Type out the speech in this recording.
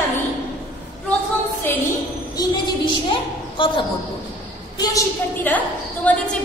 আমি প্রথম শ্রেণী ইংরেজি বিষয়ে কথা বলবো। প্রিয় শিক্ষার্থীরা, তোমাদের যে